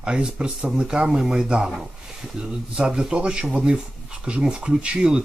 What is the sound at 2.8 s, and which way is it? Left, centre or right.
Speech, centre.